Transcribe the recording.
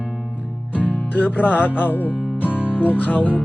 เธอพรากเอา พวกเขา